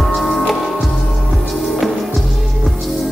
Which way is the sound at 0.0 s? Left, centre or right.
Centre.